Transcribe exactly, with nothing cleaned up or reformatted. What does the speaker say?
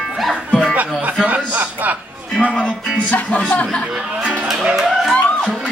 But uh, fellas, you might want to listen closely. Totally.